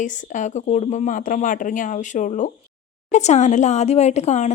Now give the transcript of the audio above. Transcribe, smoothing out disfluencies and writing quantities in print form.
ഒക്കെ കൂടുമ്പോൾ മാത്രം വാട്ടറിങ് ആവശ്യമുള്ളൂ. നമ്മുടെ ചാനൽ ആദ്യമായിട്ട് കാണുന്ന